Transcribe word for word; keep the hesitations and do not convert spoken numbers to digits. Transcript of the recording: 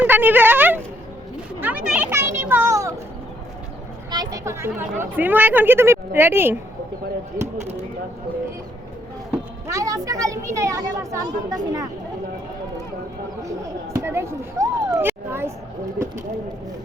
কোনটা নিবে? আমি তো এটাই নিব। গাইস, এখন আমি সিমু, এখন কি তুমি রেডি? গাইস, আজকে খালি মিনাই, আগে বার চান পারতাছি না। আজকে দেখি গাইস।